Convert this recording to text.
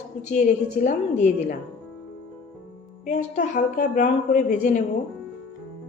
কুচিয়ে রেখেছিলাম, দিয়ে দিলাম। পেঁয়াজটা হালকা ব্রাউন করে ভেজে নেব।